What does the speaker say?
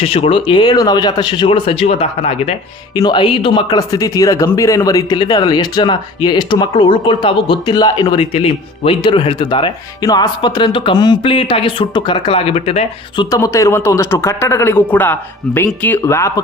ಶಿಶುಗಳು, 7 ನವಜಾತ ಶಿಶುಗಳು ಸಜೀವ ದಹನ ಆಗಿದೆ. ಇನ್ನು 5 ಮಕ್ಕಳ ಸ್ಥಿತಿ ತೀರಾ ಗಂಭೀರ ಎನ್ನುವ ರೀತಿಯಲ್ಲಿದೆ. ಅದರಲ್ಲಿ ಎಷ್ಟು ಜನ, ಎಷ್ಟು ಮಕ್ಕಳು ಉಳ್ಕೊಳ್ತಾವೋ ಗೊತ್ತಿಲ್ಲ ಎನ್ನುವ ರೀತಿಯಲ್ಲಿ ವೈದ್ಯರು ಹೇಳ್ತಿದ್ದಾರೆ. ಇನ್ನು ಆಸ್ಪತ್ರೆ ಅಂತೂ ಕಂಪ್ಲೀಟ್ ಆಗಿ ಸುಟ್ಟು ಕರಕಲಾಗಿ ಬಿಟ್ಟಿದೆ. ಸುತ್ತಮುತ್ತ ಇರುವಂಥ ಒಂದಷ್ಟು ಕಟ್ಟಡಗಳಿಗೂ ಕೂಡ ಬೆಂಕಿ ವ್ಯಾಪಕ.